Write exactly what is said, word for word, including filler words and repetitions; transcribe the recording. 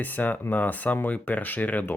На самый перший рядок.